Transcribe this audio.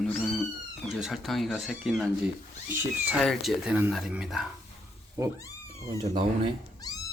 오늘은 우리 설탕이가 새끼 난 지 14일째 되는 날입니다. 어? 이거 이제 나오네.